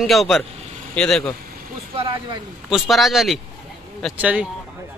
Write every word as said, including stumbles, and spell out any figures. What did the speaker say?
के ऊपर ये देखो पुष्पराज वाली, पुष्पराज वाली। अच्छा जी।